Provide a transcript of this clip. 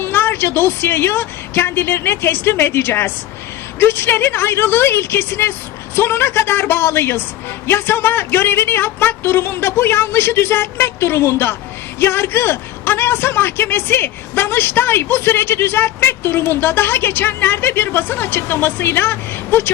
Onlarca dosyayı kendilerine teslim edeceğiz. Güçlerin ayrılığı ilkesine sonuna kadar bağlıyız. Yasama görevini yapmak durumunda, bu yanlışı düzeltmek durumunda. Yargı, Anayasa Mahkemesi, Danıştay bu süreci düzeltmek durumunda. Daha geçenlerde bir basın açıklamasıyla bu